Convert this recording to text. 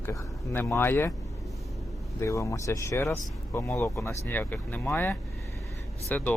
Немає. Дивимося ще раз. Помилок у нас ніяких немає. Все добре.